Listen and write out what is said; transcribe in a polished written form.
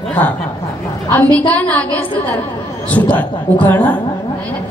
हा. अंबिका नागेश सुतार. सुतार. उखाणा.